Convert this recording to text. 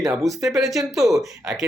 না, বুঝতে পেরেছেন তো? একে।